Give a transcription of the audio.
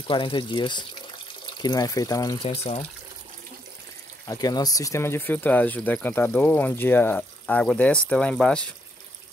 40 dias que não é feita a manutenção. Aqui é o nosso sistema de filtragem, o decantador, onde a água desce até lá embaixo.